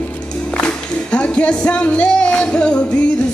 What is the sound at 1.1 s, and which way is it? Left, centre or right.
Music, centre.